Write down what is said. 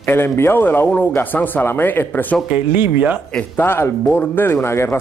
El enviado de la ONU, Ghassan Salamé, expresó que Libia está al borde de una guerra